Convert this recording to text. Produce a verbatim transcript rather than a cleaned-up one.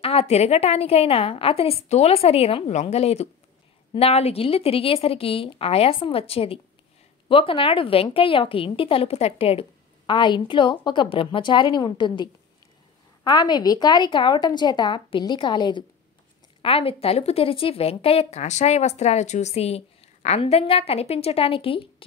ఆ తిరగటానికైనా అతని స్థూల శరీరం లొంగలేదు. నాలుగిల్లు తిరిగేసరికి ఆయాసం వచ్చేది. ఒకనాడు వెంకయ్య ఒక ఇంటి తలుపు తట్టాడు. ఆ ఇంట్లో ఒక బ్రహ్మచారిణి ఉంటుంది. ఆమె వికారి కావటం చేత పెళ్లి కాలేదు. ఆమె తలుపు తెరిచి వెంకయ్య కాషాయ వస్త్రాలు చూసి అందంగా కనిపించటానికి